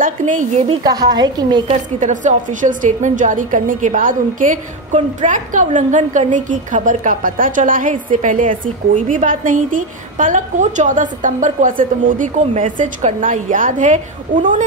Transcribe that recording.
पलक ने यह भी कहा है कि मेकर्स की तरफ से ऑफिशियल स्टेटमेंट जारी करने के बाद उनके कॉन्ट्रैक्ट का उल्लंघन करने की खबर का पता चला है। इससे पहले ऐसी कोई भी बात नहीं थी। पलक को 14 सितंबर को असित मोदी को मैसेज करना याद है। उन्होंने